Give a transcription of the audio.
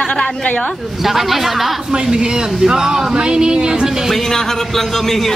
Nakaraan kayo? Sa akin ay wala. Tapos may hinihin, di ba? Oo, mahinhin yun sila. May hinaharap lang kami.